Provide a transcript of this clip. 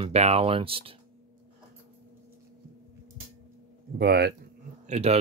Balanced, but it does.